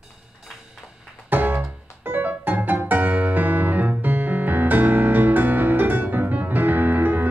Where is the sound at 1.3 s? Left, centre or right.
Right.